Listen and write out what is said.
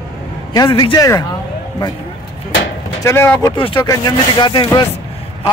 यहाँ से दिख जाएगा भाई। चले आपको टू स्ट्रोक का इंजन भी दिखाते हैं बस।